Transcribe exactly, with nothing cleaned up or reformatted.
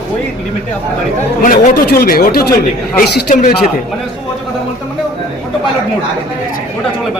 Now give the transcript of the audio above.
ওই লিমিটে আপনার গাড়িটা। মানে অটো চলবে, অটো চলবে, এই সিস্টেম রয়েছে এতে। মানে সহজ কথা বলতে মানে auto pilot mode, ওটা চলবে।